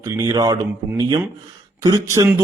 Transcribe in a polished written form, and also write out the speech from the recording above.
நீராடும் புண்ணியம் திருச்செந்தூர்.